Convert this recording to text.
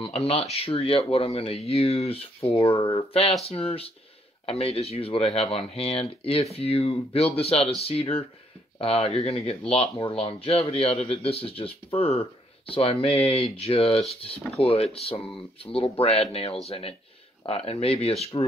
I'm not sure yet what I'm going to use for fasteners. I may just use what I have on hand. If you build this out of cedar, you're going to get a lot more longevity out of it. This is just fir, so I may just put some little brad nails in it and maybe a screw.